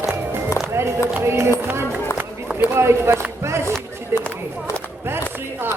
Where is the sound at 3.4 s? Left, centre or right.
Right.